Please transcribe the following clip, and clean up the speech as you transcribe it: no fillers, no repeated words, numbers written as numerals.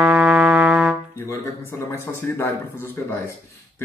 E agora vai começar a dar mais facilidade para fazer os pedais.